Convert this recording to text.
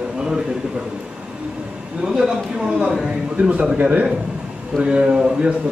நடவடிக்கை எடுக்கப்பட்டது. இது வந்து எல்லாம் முக்கியமானதாக இருக்காங்க. எங்கள் மந்திரி சார் இருக்காரு, பிறகு விஎஸ்.